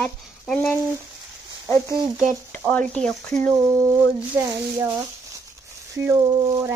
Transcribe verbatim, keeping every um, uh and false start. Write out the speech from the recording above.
And then it will get all to your clothes and your floor.